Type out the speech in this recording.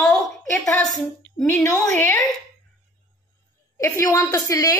It has menu here. If you want to select.